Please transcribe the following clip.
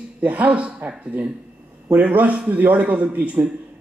The House acted in when it rushed through the article of impeachment.